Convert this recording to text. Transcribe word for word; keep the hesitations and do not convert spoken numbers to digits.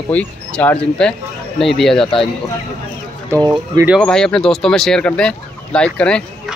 कोई charge in पे नहीं दिया जाता है इनको। तो वीडियो को भाई अपने दोस्तों में शेयर कर दें, लाइक करें।